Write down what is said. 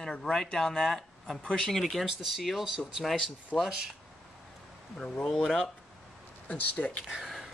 Centered right down that. I'm pushing it against the seal so it's nice and flush. I'm going to roll it up and stick.